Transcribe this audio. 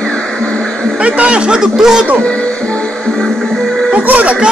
Ele tá errando tudo! Fukuda,